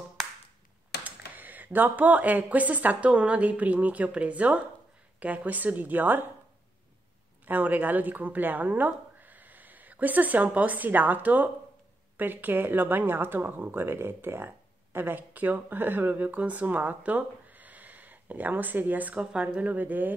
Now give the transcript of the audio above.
Dopo, questo è stato uno dei primi che ho preso, che è questo di Dior, è un regalo di compleanno. Questo si è un po' ossidato perché l'ho bagnato, ma comunque vedete è vecchio, è proprio consumato. Vediamo se riesco a farvelo vedere.